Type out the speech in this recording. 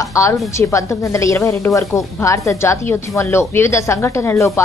6 నుంచి 1922 వరకు భారత జాతీయోద్యమంలో వివిధ సంఘటనల్లో.